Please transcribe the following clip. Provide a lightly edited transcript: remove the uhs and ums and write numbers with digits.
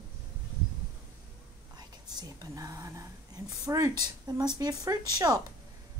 I can see a banana and fruit. There must be a fruit shop.